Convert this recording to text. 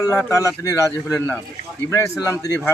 আল্লাহ তাআলা তিনি রাজি হলেন না। ইব্রাহিম সাল্লাম তিনি।